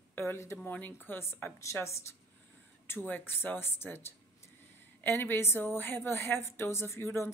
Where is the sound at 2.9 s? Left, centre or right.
Left.